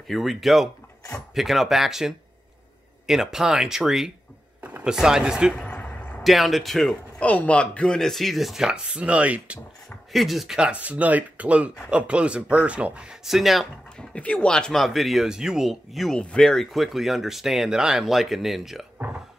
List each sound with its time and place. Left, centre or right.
0.1 s speech: centre
4.6 s chopping: right
4.8 s speech: centre
5.6 s a sound: centre
6.2 s speech: centre
7.2 s speech: centre
10.1 s speech: centre
13.9 s speech: centre
16.2 s speech: centre
18.9 s a sound: centre